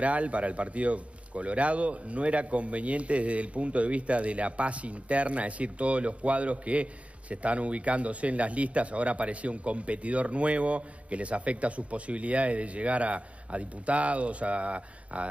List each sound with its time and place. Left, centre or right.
0.0 s a man's voice: right